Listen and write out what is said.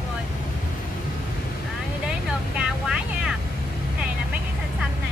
Rồi. Đấy, đế nôm cao quá nha. Cái này là mấy cái xanh xanh này.